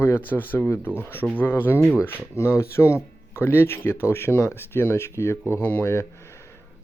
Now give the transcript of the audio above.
Я це все веду? Щоб ви розуміли, що на цьому колечці, толщина стіночки якого має.